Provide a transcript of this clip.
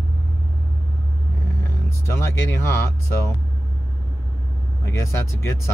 And still not getting hot, so I guess that's a good sign.